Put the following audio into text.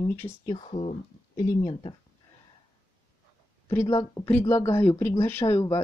Химических элементов. Предлагаю, приглашаю вас.